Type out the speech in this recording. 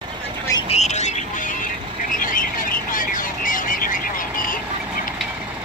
Number 3 Bainbridge Road, 75-year-old male injury from a fall.